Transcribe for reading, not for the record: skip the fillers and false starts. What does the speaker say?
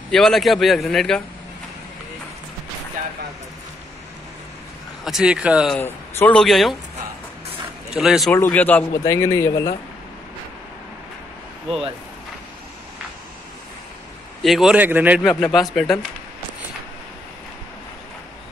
ये वाला क्या भैया ग्रेनाइट का? अच्छा, एक सोल्ड हो गया यूँ। चलो ये सोल्ड हो गया तो आपको बताएंगे नहीं ये वाला। वो वाला एक और है ग्रेनाइट में अपने पास पैटर्न।